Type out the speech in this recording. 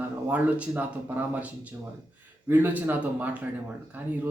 వాళ్ళు వచ్చి నాతో పరామర్శించేవాళ్ళు, వీళ్ళు వచ్చి నాతో మాట్లాడేవాళ్ళు. కానీ ఈరోజు